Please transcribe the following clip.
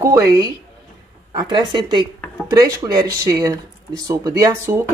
Coei, acrescentei 3 colheres cheias de sopa de açúcar.